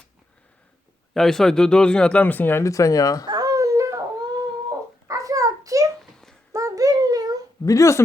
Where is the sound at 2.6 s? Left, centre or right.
Left.